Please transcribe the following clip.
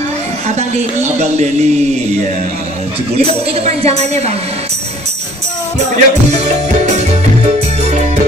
Abang Denny. Abang Denny, iya. Itu panjangannya, Bang. Yuk.